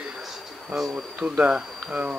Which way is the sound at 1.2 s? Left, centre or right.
Right.